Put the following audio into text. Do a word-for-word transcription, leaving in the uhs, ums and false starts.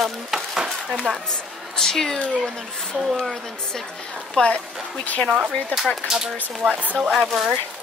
And that's two, and then four, and then six. But we cannot read the front covers whatsoever.